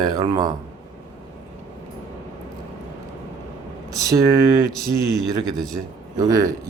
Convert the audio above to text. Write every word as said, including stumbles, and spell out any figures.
얼마? 칠 지 이렇게 되지. 요게.